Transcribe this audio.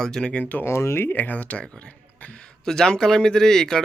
তাদের জন্য কিন্তু অনলি 1000 টাকা করে। তো জাম কালার মধ্যে এই কালার।